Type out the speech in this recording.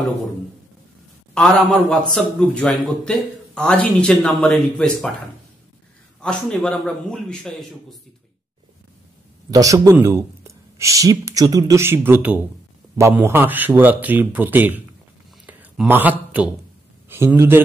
Follow করুন। আর আমার WhatsApp group join করতে আজই নিচের নাম্বারে রিকোয়েস্ট পাঠান। আসুন এবার আমরা মূল বিষয়ে এসে উপস্থিত হই। দর্শক বন্ধু, শিব চতুর্দশী ব্রত বা মহাশিবরাত্রির ব্রতের মাহাত্ম্য হিন্দুদের।